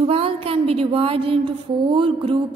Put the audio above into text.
12 can be divided into four groups.